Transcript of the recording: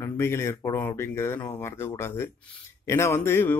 நன்மைகள் ஏற்படும் அப்படிங்கிறத நம்ம மறக்கக்கூடாது. ஏன்னா வந்து.